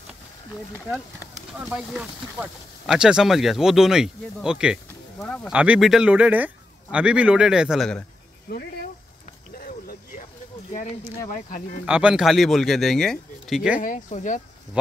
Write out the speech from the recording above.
ये बीटल और भाई ये उसकी पट। अच्छा, समझ गया, वो दोनों ही। ये दोनों। ओके। बराबर। अभी बीटल लोडेड है, अभी भी लोडेड है ऐसा लग रहा है। लोडेड है वो? गारंटी नहीं भाई, खाली बोल। अपन खाली बोल के देंगे, ठीक है। ये है सोजत।